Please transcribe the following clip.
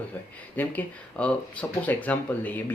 હોય. જેમ કે સપોઝ એક્ઝામ્પલ લઈએ.